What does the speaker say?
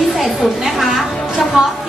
พิเศษสุดนะคะ เฉพาะ